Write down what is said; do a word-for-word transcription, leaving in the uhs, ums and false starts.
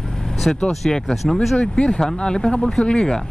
σε τόση έκταση. Νομίζω υπήρχαν, αλλά υπήρχαν πολύ πιο λίγα.